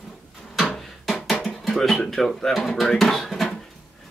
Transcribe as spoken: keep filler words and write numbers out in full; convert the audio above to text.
Twist it until that one breaks.